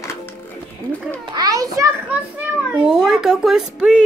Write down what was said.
Ну-ка. А еще красиво. Ой, какой.